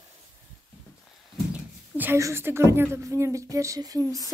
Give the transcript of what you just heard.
Dzisiaj 6 grudnia to powinien być pierwszy film z